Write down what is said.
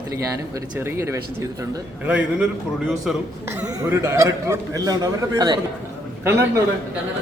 ഞാനും ഒരു ചെറിയൊരു വേഷം ചെയ്തിട്ടുണ്ട്. എടാ, ഇതിനൊരു പ്രൊഡ്യൂസറും ഒരു ഡയറക്ടറും എല്ലാം ഉണ്ട്. അവരുടെ പേര് കണ്ണേട്ടനവിടെ.